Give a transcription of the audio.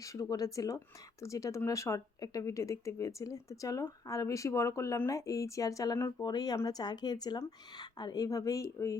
শুরু করেছিল, তো যেটা তোমরা শর্ট একটা ভিডিও দেখতে পেয়েছিলে। তো চলো আর বেশি বড় করলাম না, এই চেয়ার চালানোর পরেই আমরা চা খেয়েছিলাম। আর এইভাবেই ওই।